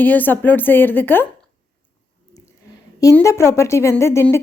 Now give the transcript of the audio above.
Videos upload செய்கிறதுக்கு. இந்த property வந்து.